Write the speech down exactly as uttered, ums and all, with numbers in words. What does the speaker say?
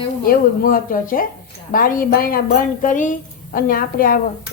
એવું જ મહત્વ છે. બારી બાયણા બંધ કરી અને આપણે આ.